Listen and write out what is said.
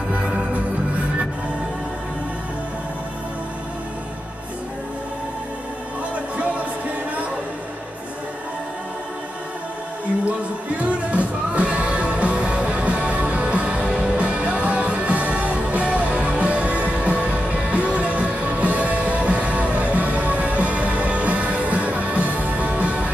All the colors came out. It was a beautiful day. Don't let get away. Beautiful day.